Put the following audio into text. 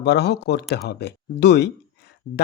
সরবরাহ করতে হবে। 2।